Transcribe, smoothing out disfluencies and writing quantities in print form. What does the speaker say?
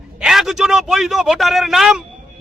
একজনও বৈধ ভোটারের নাম।